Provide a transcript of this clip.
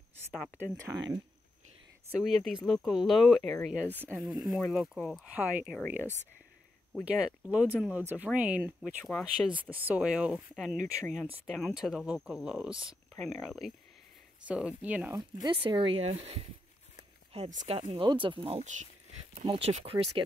Stopped in time. So we have these local low areas and more local high areas. We get loads and loads of rain, which washes the soil and nutrients down to the local lows primarily. So, you know, this area has gotten loads of mulch. Mulch, of course, gets